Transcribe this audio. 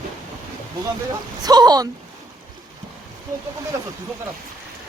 뭐가 안 베려? 손. 손 조금 베렸어, 두 손가락.